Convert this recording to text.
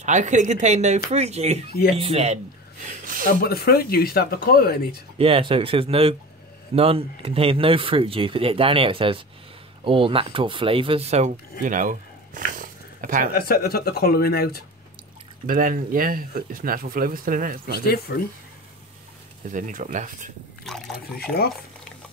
How could it contain no fruit juice? Yeah. He said. But the fruit juice have the colour in it. Yeah, so it says no, none contains no fruit juice, but down here it says all natural flavours, so, you know. Apparently. I took the colouring out. But then, yeah, but it's natural flavours still in it. It's not different. There's any drop left. I finish it off.